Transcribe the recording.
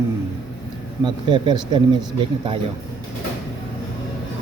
Magpe first 10 minutes break na tayo.